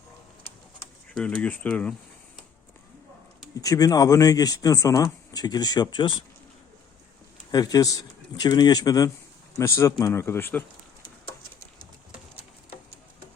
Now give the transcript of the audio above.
Şöyle gösteriyorum. 2000 aboneye geçtikten sonra çekiliş yapacağız. Herkes 2000'i geçmeden mesaj atmayın arkadaşlar.